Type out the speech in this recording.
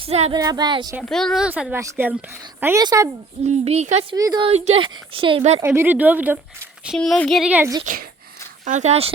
Sizlerle beraber şey yapıyoruz. Hadi başlayalım. Arkadaşlar, birkaç video önce ben Emir'i dövdüm. Şimdi o geri gelecek. Arkadaşlar.